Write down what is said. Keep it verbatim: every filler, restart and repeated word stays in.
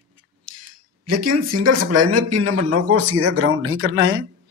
लेकिन single supply में pin number नौ को सीधा ग्राउंड नहीं करना है।